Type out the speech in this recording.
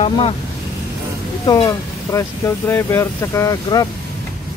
Ito, tricycle driver tsaka Grab.